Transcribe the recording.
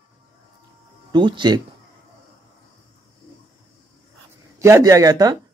To check. क्या दिया गया था?